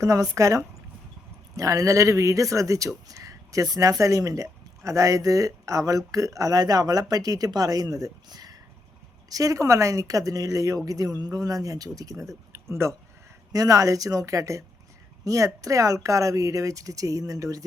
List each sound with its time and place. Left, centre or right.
0.0 s speech: right
9.3 s speech: right
13.5 s speech: right